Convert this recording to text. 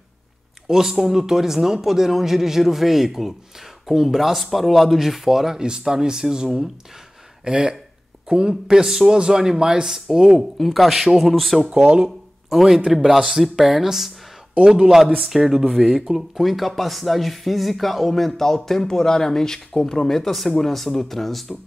Os condutores não poderão dirigir o veículo com o braço para o lado de fora, isso está no inciso 1, com pessoas ou animais ou um cachorro no seu colo, ou entre braços e pernas, ou do lado esquerdo do veículo, com incapacidade física ou mental temporariamente que comprometa a segurança do trânsito.